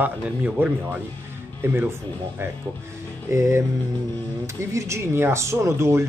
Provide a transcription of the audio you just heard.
nel mio Bormioli e me lo fumo, ecco. I Virginia sono dolci.